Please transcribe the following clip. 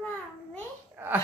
Mommy.